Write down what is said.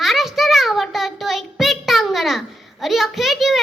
महाराष्ट्राला आवडतो तो एक पेट टांगडा. अरे अखेरची.